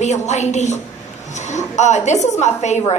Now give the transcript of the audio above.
Be a lady. This is my favorite.